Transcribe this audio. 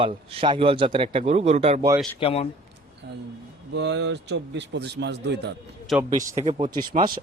শাহিওয়াল জাতের একটা গরু। গরুটার বয়স কেমন? বয়স 24-25 মাস, দুই দাঁত। 24 থেকে 25 মাস।